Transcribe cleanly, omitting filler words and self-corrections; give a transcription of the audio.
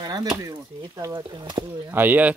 Grande, fijo. Sí, estaba que no estuvo ya. Ahí.